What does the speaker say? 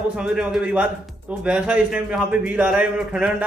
वो समझ रहे होंगे मेरी बात। तो वैसा इस टाइम यहाँ पे फील आ रहा है, मतलब ठंडा ठंडा।